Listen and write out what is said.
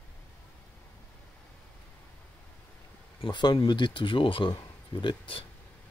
Ma femme me dit toujours, Violette,